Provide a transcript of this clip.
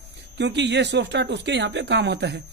क्योंकि ये soft start उसके यहाँ पे काम आता है।